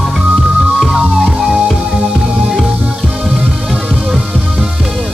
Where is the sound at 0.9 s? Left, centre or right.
Centre.